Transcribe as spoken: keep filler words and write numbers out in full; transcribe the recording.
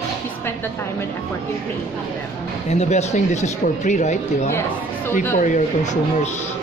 He spent the time and effort in creating them. And the best thing, this is for free, right? Di ba? Yes. So the- Free for your consumers.